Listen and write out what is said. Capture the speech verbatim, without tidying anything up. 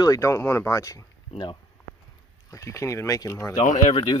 Really don't want to bite you. No. Like you can't even make him hardly. bite. Don't ever do